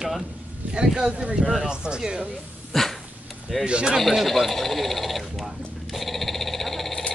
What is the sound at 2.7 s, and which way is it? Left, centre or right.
Dog, centre.